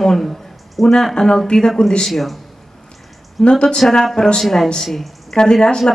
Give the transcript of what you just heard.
Amunt, una enaltida condició. No tot serà, però, silenci, car diràs la.